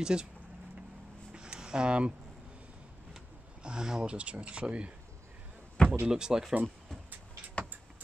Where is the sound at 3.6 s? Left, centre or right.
Centre.